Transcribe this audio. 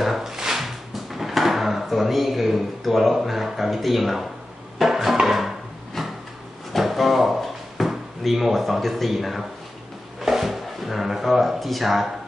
ครับ ส่วนนี้คือตัวรถนะครับ Gravity ของเรา แล้วก็ รีโมท 2.4 นะครับ แล้วก็ที่ชาร์จ